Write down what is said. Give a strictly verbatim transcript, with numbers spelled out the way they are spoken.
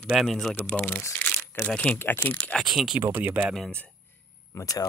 Batman's like a bonus, 'cause I can't, I can't, I can't keep up with your Batmans, Mattel.